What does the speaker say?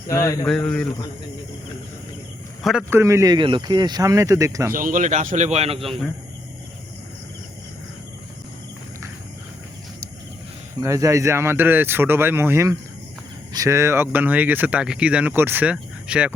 হঠাৎ করে মিলিয়ে গেল কি, সামনে তো দেখলাম। জঙ্গল এটা আসলে ভয়ানক জঙ্গল। গাইজ, এই যে আমাদের ছোট ভাই মহিম, সে অজ্ঞান হয়ে গেছে, তাকে কি যেন করছে সে এখন।